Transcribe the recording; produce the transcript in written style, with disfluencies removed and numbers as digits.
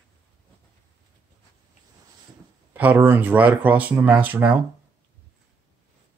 Powder room's right across from the master now.